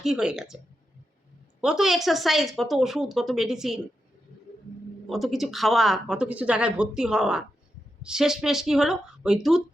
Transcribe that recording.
কি হয়ে গেছে। কত এক্সারসাইজ, কত ওষুধ, কত মেডিসিন, কত কিছু খাওয়া, কত কিছু জায়গায় ভর্তি হওয়া, শেষমেশ কী হলো? ওই দুধ।